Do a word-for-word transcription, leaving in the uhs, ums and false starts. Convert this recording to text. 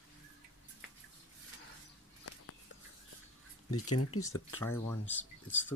You can notice the dry ones, it's still